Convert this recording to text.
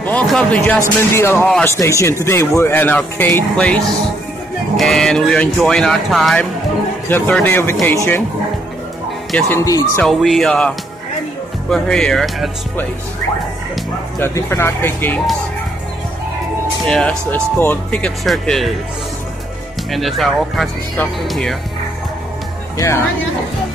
Welcome to Jasmine DLR Station. Today we're at an arcade place and we're enjoying our time. It's the third day of vacation. Yes, indeed. So we're here at this place. There are different arcade games. Yes, it's called Ticket Circus. And there's all kinds of stuff in here. Yeah.